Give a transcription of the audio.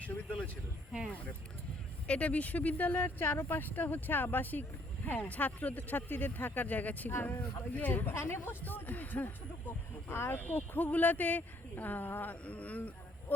বিশ্ববিদ্যালয় ছিল। হ্যাঁ। এটা বিশ্ববিদ্যালয়ের চারপাশটা হচ্ছে আবাসিক ছাত্র ছাত্রীদের থাকার জায়গা ছিল। আর ইয়ে ধ্যানে বসতো ছোট ছোট কক্ষ। আর কক্ষগুলাতে।